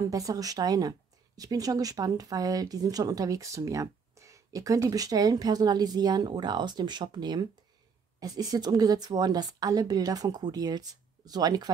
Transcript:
Bessere Steine. Ich bin schon gespannt, weil die sind schon unterwegs zu mir. Ihr könnt die bestellen, personalisieren oder aus dem Shop nehmen. Es ist jetzt umgesetzt worden, dass alle Bilder von Coodeals so eine Qualität